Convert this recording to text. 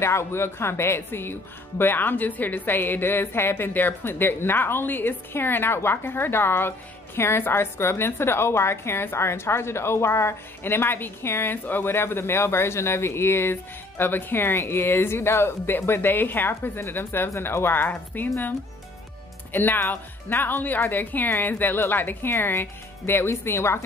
Out, we'll come back to you. But I'm just here to say it does happen. There not only is Karen out walking her dog, Karens are scrubbing into the OR, Karens are in charge of the OR, and it might be Karens or whatever the male version of it is, of a Karen is, you know, but they have presented themselves in the OR. I have seen them. And now, not only are there Karens that look like the Karen that we see walking